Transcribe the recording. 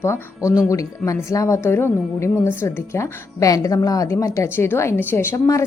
അപ്പോൾ ഒന്നും കൂടി മനസ്സിലാവാത്തവർ ഒന്നും കൂടി ഒന്ന് ശ്രദ്ധിക്കുക. ബാൻഡ് നമ്മൾ ആദ്യം അറ്റാച്ച് ചെയ്തു, അതിന് ശേഷം.